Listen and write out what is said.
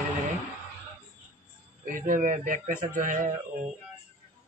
धीरे धीरे। तो इसमें बैक प्रेशर जो है वो।